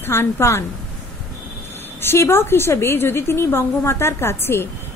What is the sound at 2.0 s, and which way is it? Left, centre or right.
A woman's voice, left.